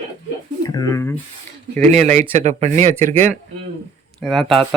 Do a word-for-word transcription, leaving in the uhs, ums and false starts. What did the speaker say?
ம். இதுலேயும் light setup பண்ணி வச்சிருக்கு. இதான் தாத்தா.